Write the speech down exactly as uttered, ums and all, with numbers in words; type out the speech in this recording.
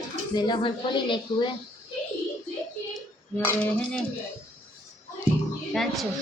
મેં લહણ ફોલી નાખ્યું હે. હવે હે ને રાંધશું.